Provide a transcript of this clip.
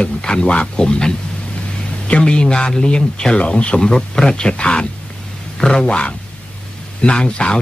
1 ธันวาคมนั้น จะมีงานเลี้ยงฉลองสมรสพระราชทาน ระหว่าง นางสาว